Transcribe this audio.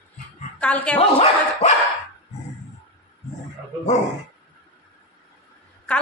কালকে আবার।